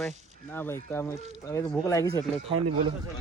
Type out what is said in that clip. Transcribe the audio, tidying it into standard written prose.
ના ભાઈ, કામ હવે તો ભૂખ લાગી છે એટલે ખાઈને બોલો.